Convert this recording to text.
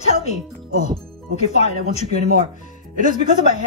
Tell me. Oh, okay, fine. I won't trick you anymore. It is because of my hair.